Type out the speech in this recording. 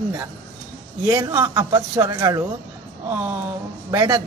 ಏನೋ ಅಪಸ್ವರಗಳು ಬೇಡ.